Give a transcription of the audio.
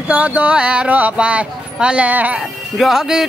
तो दोएरो पाए अले जोगी।